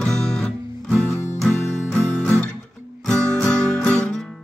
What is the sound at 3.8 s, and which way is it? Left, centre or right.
Guitar, left.